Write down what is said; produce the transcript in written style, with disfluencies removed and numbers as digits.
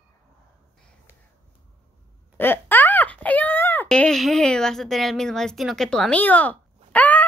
¡Ah! ¡Ayuda! Vas a tener el mismo destino que tu amigo. ¡Ah!